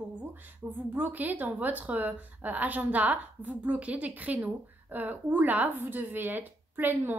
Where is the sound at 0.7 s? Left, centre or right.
Right.